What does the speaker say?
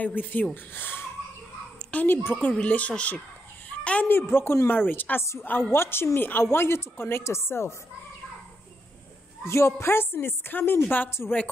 With you. Any broken relationship, any broken marriage, as you are watching me, I want you to connect yourself. Your person is coming back to reconcile.